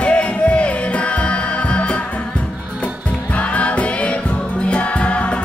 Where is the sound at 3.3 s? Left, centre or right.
Left.